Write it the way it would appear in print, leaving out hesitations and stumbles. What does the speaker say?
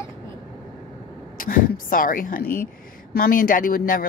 I'm sorry, honey. Mommy and Daddy would never